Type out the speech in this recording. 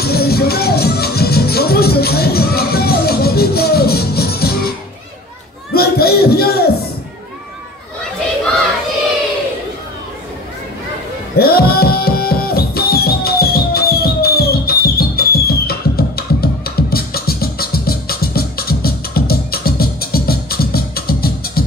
Tradicional, con mucho cariño para todos los papitos. No hay caída, señores. ¡Eso!